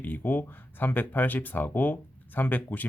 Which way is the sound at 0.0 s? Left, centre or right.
Left.